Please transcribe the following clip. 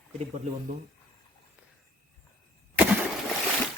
ಕಡೆ ಬರಲಿ ಒಂದು.